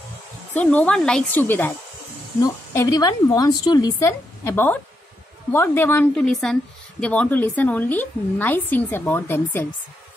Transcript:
So no one likes to be that. No, everyone wants to listen about what they want to listen. They want to listen only nice things about themselves.